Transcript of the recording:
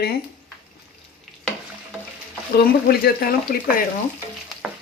ரொம்ப புளி சேர்த்தாலும் புளிப்பாயிரும்.